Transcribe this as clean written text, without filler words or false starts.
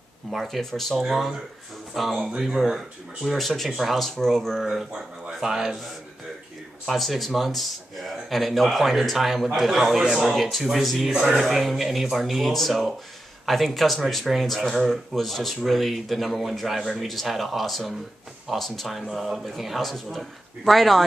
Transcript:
Market for so long. We were searching for a house for over 5, 6 months, and at no point in time did Holly ever get too busy for anything, any of our needs. So I think customer experience for her was just really the number one driver, and we just had an awesome, awesome time looking at houses with her. Right on.